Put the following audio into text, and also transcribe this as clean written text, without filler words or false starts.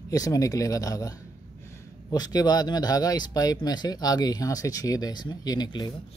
इसमें निकलेगा धागा। उसके बाद में धागा इस पाइप में से आगे, यहाँ से छेद है इसमें, ये निकलेगा।